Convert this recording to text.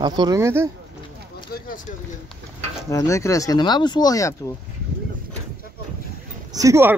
Motor nima edi? Родной краска. Nima bu suv oqyapti bu? Suv.